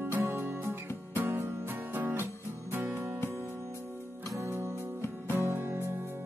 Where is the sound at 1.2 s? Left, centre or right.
Right.